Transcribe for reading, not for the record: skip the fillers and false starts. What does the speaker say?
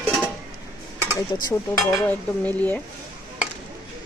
এই তো ছোট বড় একদম মিলিয়ে।